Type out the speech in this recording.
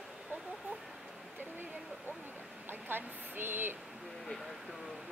Oh, get away, get away. Oh my god. I can't see it. Wait, I have to.